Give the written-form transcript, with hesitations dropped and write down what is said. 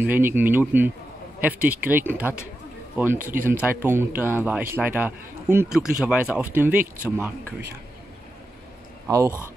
Wenigen Minuten heftig geregnet hat. Und zu diesem Zeitpunkt war ich leider unglücklicherweise auf dem Weg zur Marktkirche. Auch